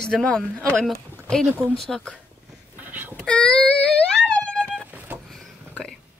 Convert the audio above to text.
Is de man. Oh, in mijn ene kontzak. Oké.